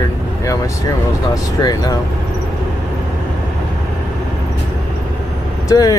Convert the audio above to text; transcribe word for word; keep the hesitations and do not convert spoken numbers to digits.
Yeah, my steering wheel's not straight now. Dang.